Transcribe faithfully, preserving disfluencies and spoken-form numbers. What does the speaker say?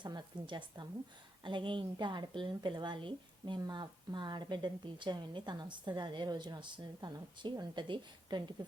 సమర్పించేస్తాము. అలాగే ఇంటి ఆడపిల్లని పిలవాలి. మేము మా మా ఆడబిడ్డని పిలిచామండి. తను వస్తుంది, అదే రోజున వస్తుంది. తను వచ్చి ఉంటుంది. Twenty fifth.